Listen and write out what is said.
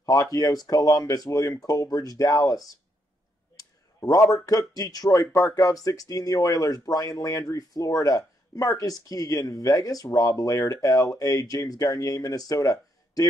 Hockey House, Columbus. William Colbridge, Dallas. Robert Cook, Detroit. Barkov, 16, the Oilers. Brian Landry, Florida. Marcus Keegan, Vegas. Rob Laird, LA. James Garnier, Minnesota.